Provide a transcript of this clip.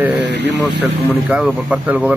Vimos el comunicado por parte del gobernador.